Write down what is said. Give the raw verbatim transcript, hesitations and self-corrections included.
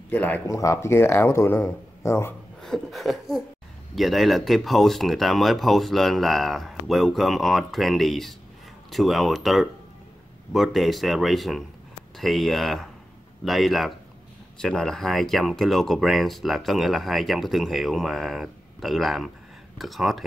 Với lại cũng hợp với cái áo của tôi nữa, thấy không? Giờ đây là cái post người ta mới post lên là "Welcome all trendies to our third birthday celebration". Thì uh, đây là sẽ là hai trăm cái local brands, là có nghĩa là hai trăm cái thương hiệu mà tự làm cực hot.